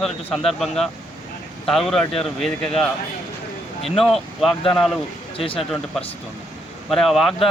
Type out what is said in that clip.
సందర్భంగా తాగురు వేదికగా ఎన్నో వాగ్దానాలు చేసినటువంటి పరిస్థితి ఉంది. మరి ఆ వాగ్దానం.